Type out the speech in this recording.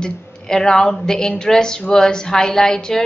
Around the interest was highlighted.